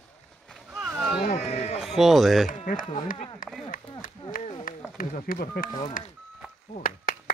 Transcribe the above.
Joder. Perfecto, ¿eh? Eso ha sido perfecto, vamos. Joder.